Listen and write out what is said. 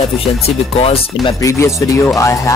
Efficiency, because in my previous video I